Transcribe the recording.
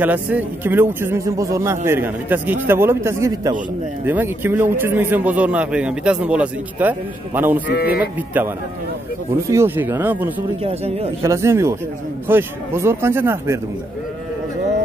Ikkalasi 2 million 300 ming so'm bozor narx bergan. Bittasiga ikkita bola, bittasiga bitta bola. Demak, 2 million 300 ming so'm bozor narx bergan. Bittasini bolasi ikkita, mana unisi demak bitta mana. Bunisi yosh ekan, ha, bunisi bir Ikkalasi ham yosh. Ikkalasi ham yosh. Xo'sh, bozor qancha narx berdi bunga? Bozor.